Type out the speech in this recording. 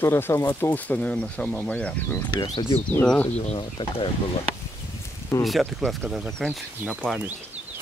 Которая самая толстая, наверное, самая моя, потому что я садил, садил, она вот такая была. 10 класс, когда заканчивал, на память.